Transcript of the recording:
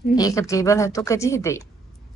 هي كانت جايبه لها التوكه دي هديه.